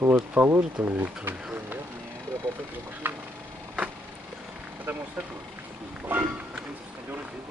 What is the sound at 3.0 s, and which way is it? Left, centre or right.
Speech, right.